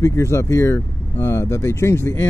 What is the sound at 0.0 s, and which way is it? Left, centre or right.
Speech, left.